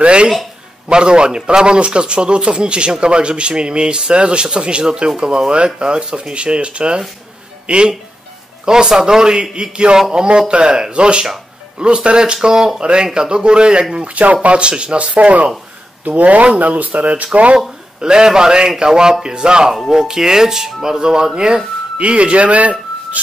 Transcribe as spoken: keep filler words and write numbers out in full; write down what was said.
Rej. Bardzo ładnie. Prawa nóżka z przodu, cofnijcie się kawałek, żebyście mieli miejsce. Zosia, cofnij się do tyłu kawałek, tak, cofnij się jeszcze. I Kosadori Ikkyo Omote. Zosia, lustereczko, ręka do góry, jakbym chciał patrzeć na swoją dłoń, na lustereczko. Lewa ręka łapie za łokieć, bardzo ładnie. I jedziemy.